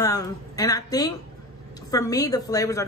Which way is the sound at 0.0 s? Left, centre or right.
Centre.